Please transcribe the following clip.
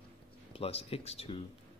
plus x2.